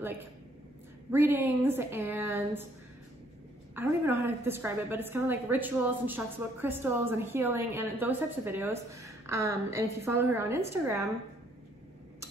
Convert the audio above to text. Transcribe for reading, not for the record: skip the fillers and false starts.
Like readings, and I don't even know how to describe it, but it's kind of like rituals, and she talks about crystals and healing and those types of videos. And if you follow her on Instagram,